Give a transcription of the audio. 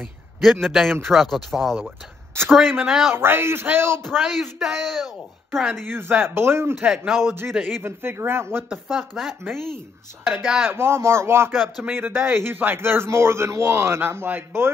Get in the damn truck, let's follow it. Screaming out, raise hell, praise Dale. Trying to use that balloon technology to even figure out what the fuck that means. I had a guy at Walmart walk up to me today. He's like, there's more than one. I'm like, blue.